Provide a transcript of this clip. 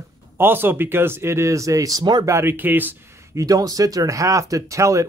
Also, because it is a smart battery case, you don't sit there and have to tell it